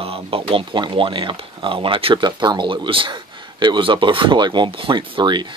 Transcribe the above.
About 1.1 amp. When I tripped that thermal, it was up over like 1.3.